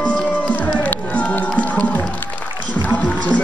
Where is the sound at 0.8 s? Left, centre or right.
Centre.